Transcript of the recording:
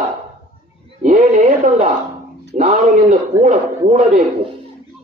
ಏನೇ ತಂದ, ನಾನು ನಿನ್ನ ಕೂಡ ಕೂಡಬೇಕು.